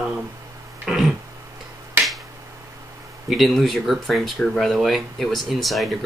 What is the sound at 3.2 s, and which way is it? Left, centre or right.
Speech, centre.